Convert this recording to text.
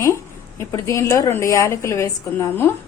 ఇప్పుడు దీనిలో 2 యాలకులు వేసుకుందాము.